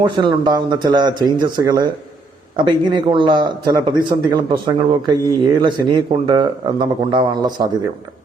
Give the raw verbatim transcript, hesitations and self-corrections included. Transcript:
ഇമോഷനിലുണ്ടാകുന്ന ചില ചേഞ്ചസുകൾ, അപ്പം ഇങ്ങനെയൊക്കെയുള്ള ചില പ്രതിസന്ധികളും പ്രശ്നങ്ങളും ഒക്കെ ഈ ഏഴിലെ ശനിയെ കൊണ്ട് നമുക്കുണ്ടാവാനുള്ള സാധ്യതയുണ്ട്.